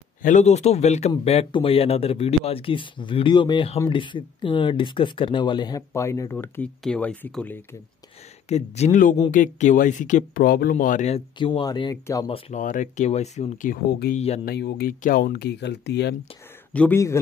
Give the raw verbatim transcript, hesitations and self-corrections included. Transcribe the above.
Hello दोस्तों, welcome back to my another video। आज की इस वीडियो में हम डिस, डिस्कस करने वाले हैं पाई नेटवर्क की के वाई सी को लेके कि जिन लोगों के के वाई सी के प्रॉब्लम आ रहे हैं, क्यों आ रहे हैं, क्या मसला आ रहा है, के वाई सी उनकी होगी या नहीं होगी, क्या उनकी गलती है, जो भी।